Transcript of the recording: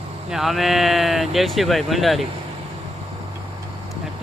ને અમે દેવસીભાઈ ભંડારી.